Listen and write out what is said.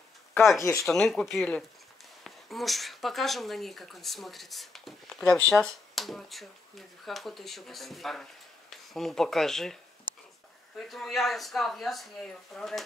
Как ей штаны купили? Может, покажем на ней, как он смотрится? Прямо сейчас? Ну а что? Нет, охота еще посмотреть. Ну покажи. Поэтому я сказала, в ясли я ее отправлять.